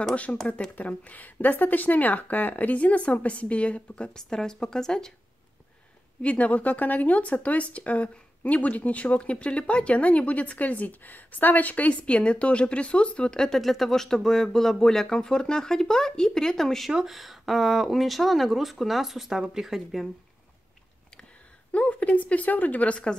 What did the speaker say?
Хорошим протектором. Достаточно мягкая резина сама по себе, я пока постараюсь показать. Видно, вот как она гнется, то есть не будет ничего к ней прилипать, и она не будет скользить. Вставочка из пены тоже присутствует. Это для того, чтобы была более комфортная ходьба и при этом еще уменьшала нагрузку на суставы при ходьбе. Ну, в принципе, все вроде бы рассказала.